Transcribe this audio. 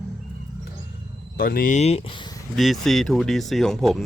ตอนนี้ DC to DC ของผม